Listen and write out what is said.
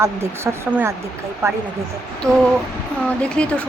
আর্ধেক, সবসময় আর্ধেক খাই, পারি না খেতে। তো দেখলেই তো।